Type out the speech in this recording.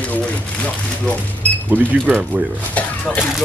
What did you grab? Wait.